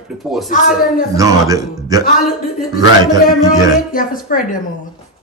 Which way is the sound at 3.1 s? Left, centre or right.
Centre.